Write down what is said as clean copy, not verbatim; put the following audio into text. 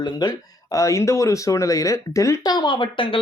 கொள்ளுங்கள். இந்த ஒரு சூழ்நிலையில டெல்டா மாவட்டங்கள்.